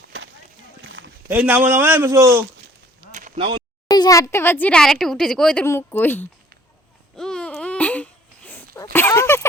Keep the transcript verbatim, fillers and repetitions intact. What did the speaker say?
এই নামো নামো, এই মেশো নামো। এই ছাড়তে পারছি না, আরেকটা উঠেছে। কই তোর মুখ কই?